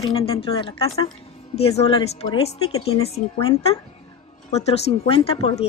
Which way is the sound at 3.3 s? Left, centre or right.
Centre.